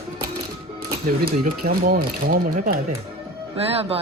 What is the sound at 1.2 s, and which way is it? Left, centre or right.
Speech, right.